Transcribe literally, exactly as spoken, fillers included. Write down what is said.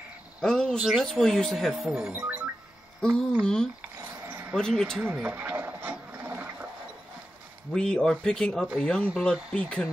Oh, so that's why you use the head for. Ooh. Why didn't you tell me? We are picking up a Youngblood beacon.